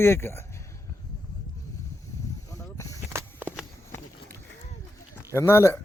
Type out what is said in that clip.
എന്നാൽ.